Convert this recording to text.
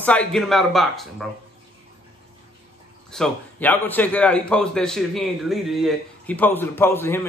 Sight, get him out of boxing, bro. So, y'all go check that out. He posted that shit if he ain't deleted it yet. He posted a post of him.